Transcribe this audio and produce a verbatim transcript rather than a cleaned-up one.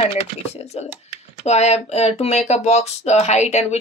hundred pixels. Okay, so I have uh, to make a box, the height and width.